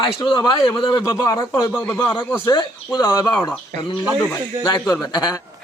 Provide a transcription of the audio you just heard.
22টা রোজা ভাই, এর মধ্যে 12টা করছে, রোজা হয় 12টা। নাড্ডু ভাই লাইক করবেন। হ্যাঁ।